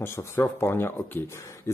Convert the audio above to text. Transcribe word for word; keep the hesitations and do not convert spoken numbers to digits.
Что все вполне окей. И